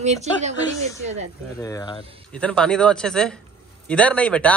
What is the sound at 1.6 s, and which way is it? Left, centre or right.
Speech, centre.